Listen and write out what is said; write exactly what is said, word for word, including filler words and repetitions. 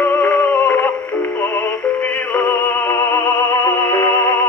Sospirò.